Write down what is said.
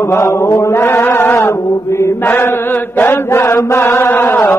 مولاه بما التزما.